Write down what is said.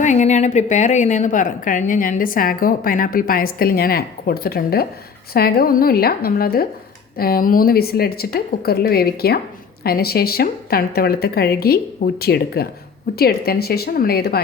എങ്ങനെയാണ് പ്രിപ്പയർ ചെയ്യുന്നതെന്ന് കഴിഞ്ഞ് ഞാൻ എന്റെ സാഗോ പൈനാപ്പിൾ പായസത്തിൽ ഞാൻ കൊടുത്തിട്ടുണ്ട്. സാഗോ ഒന്നുമില്ല, നമ്മളത് 3 വിസിലടിച്ചിട്ട് കുക്കറിൽ വേവിക്കുക. അതിനുശേഷം തണുത്ത വെള്ളത്തിൽ കഴുകി ഊറ്റിയെടുക്കുക. ഊറ്റിയെടുത്തതിന് ശേഷം നമ്മൾ ഏത്